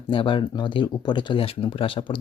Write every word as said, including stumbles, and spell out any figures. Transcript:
আপনি আবার নদীর উপরে চলে আসবেন। উপরে আসার পর।